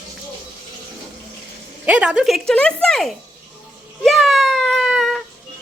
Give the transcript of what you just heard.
এ দাদুর কেক চলে এসছে। ইয়া!